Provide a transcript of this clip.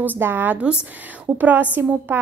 Dados. O próximo